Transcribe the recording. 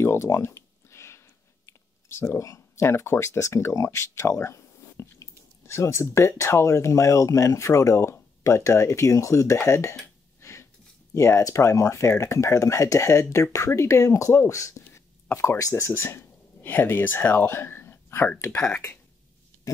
The old one. So, and of course this can go much taller. So it's a bit taller than my old Manfrotto, but if you include the head, yeah, it's probably more fair to compare them head to head. They're pretty damn close. Of course, this is heavy as hell, hard to pack.